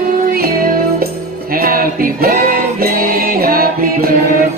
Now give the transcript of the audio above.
You. Happy birthday, happy birthday.